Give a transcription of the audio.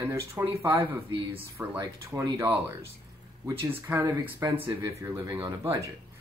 And there's 25 of these for like $20, which is kind of expensive if you're living on a budget.